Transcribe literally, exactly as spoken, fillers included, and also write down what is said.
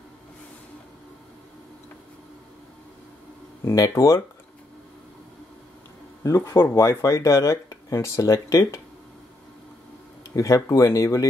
Network. Look for Wi-Fi Direct and select it. You have to enable it.